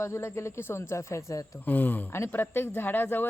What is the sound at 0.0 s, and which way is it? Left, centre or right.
Speech, left.